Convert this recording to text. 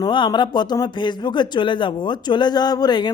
আমরা প্রথমে ফেসবুকে চলে যাব। চলে যাওয়ার পর এখান